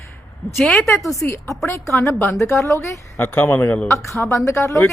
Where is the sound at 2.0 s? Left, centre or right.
Left.